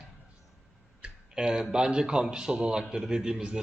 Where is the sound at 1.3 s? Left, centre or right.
Centre.